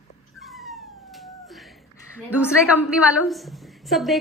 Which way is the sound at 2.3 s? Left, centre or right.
Centre.